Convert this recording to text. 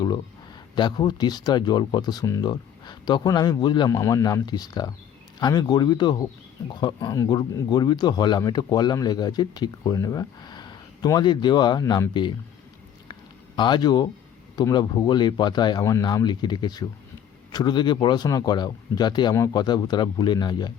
দেখো তিস্তার জল কত সুন্দর। তখন আমি বুঝলাম আমার নাম তিস্তা। আমি গর্বিত হলাম। এটা করলাম লেখা আছে, ঠিক করে নেবে। তোমাদের দেওয়া নাম পেয়ে আজও তোমরা ভূগোলের পাতায় আমার নাম লিখে রেখেছো। ছোটো থেকে পড়াশোনা করাও, যাতে আমার কথা তারা ভুলে না যায়।